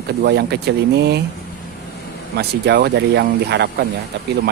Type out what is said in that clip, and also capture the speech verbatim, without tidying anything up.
Kedua yang kecil ini masih jauh dari yang diharapkan ya, tapi lumayan.